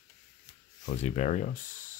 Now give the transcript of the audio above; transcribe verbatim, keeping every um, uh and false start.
Jose Berrios.